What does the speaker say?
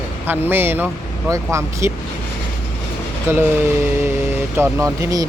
พันแม่เนาะร้อยความคิด ก็เลยจอดนอนที่นี่